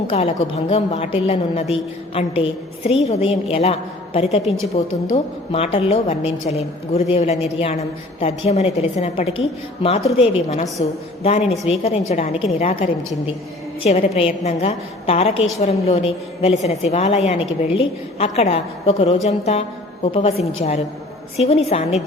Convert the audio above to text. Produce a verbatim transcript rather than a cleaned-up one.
కుంకాలకు భంగం వాటిల్లనున్నది అంటే స్త్రీ హృదయం ఎలా పరితపించిపోతుందో మాటల్లో వర్ణించలేం. గురుదేవుల నిర్యాణం తథ్యమని తెలిసినప్పటికీ మాతృదేవి మనస్సు దానిని స్వీకరించడానికి నిరాకరించింది. చివరి ప్రయత్నంగా తారకేశ్వరంలోని వెలసిన శివాలయానికి వెళ్ళి అక్కడ ఒక రోజంతా ఉపవసించారు. శివుని సాన్నిధ్యం.